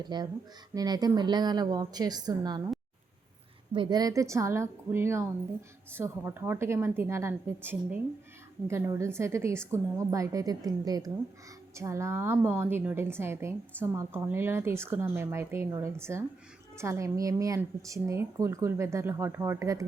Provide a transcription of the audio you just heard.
వెళ్ళారు. నేనైతే మెల్లగా అలా వాక్ చేస్తున్నాను. వెదర్ అయితే చాలా కూల్గా ఉంది. సో హాట్ హాట్గా ఏమైనా తినాలనిపించింది. ఇంకా నూడిల్స్ అయితే తీసుకున్నాము, బయట అయితే తినలేదు. చాలా బాగుంది నూడిల్స్ అయితే. సో మా కాలనీలోనే తీసుకున్నాం మేమైతే ఈ నూడిల్స్. చాలా ఎమ్మీ ఎమ్మీ అనిపించింది. కూల్ కూల్ వెదర్లో హాట్ హాట్గా.